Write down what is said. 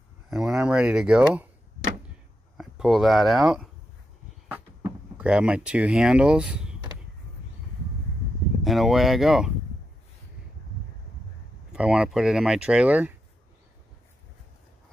And when I'm ready to go, I pull that out, grab my two handles, and away I go. If I want to put it in my trailer,